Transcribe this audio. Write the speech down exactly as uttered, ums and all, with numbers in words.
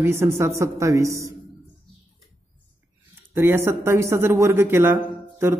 वीस आणि सात सत्तावीस. तर या सत्तावीसचा जर वर्ग केला तर.